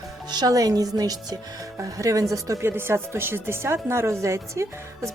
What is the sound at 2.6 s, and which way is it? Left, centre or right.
A woman's voice, right.